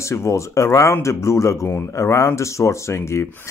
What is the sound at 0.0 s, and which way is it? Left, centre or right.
Speech, left.